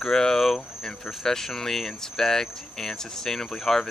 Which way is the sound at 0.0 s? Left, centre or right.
Centre.